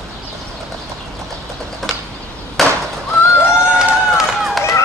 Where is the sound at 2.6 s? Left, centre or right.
Centre.